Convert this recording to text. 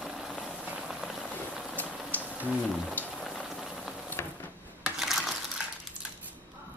(no speech)